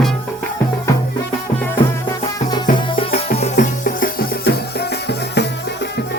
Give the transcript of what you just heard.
(no speech)